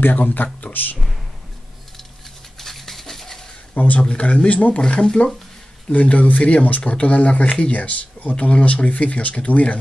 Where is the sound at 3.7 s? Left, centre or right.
Left.